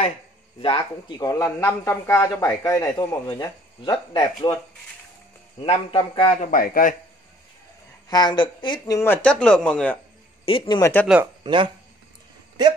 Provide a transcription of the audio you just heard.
Giá cũng chỉ có là 500k cho 7 cây này thôi mọi người nhé. Rất đẹp luôn. 500k cho 7 cây. Hàng được ít nhưng mà chất lượng mọi người ạ. Ít nhưng mà chất lượng nhá. Tiếp.